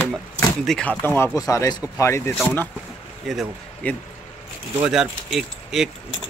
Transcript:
मैं दिखाता हूँ आपको सारा, इसको फाड़ी देता हूँ ना। ये देखो, ये 2001 एक।